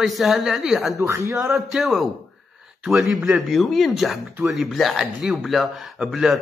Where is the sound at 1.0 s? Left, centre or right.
Right.